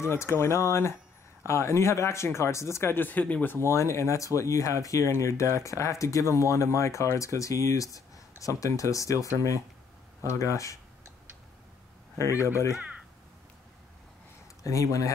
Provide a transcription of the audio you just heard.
What's going on. And you have action cards. So this guy just hit me with one, and that's what you have here in your deck. I have to give him one of my cards because he used something to steal from me. Oh gosh. There you go, buddy. And he went ahead.